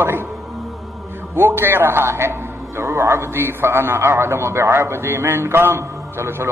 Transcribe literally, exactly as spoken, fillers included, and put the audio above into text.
रही। वो कह रहा है दऊ अब्दी फअना अअलमु बिअब्दी मिनकुम, चलो चलो।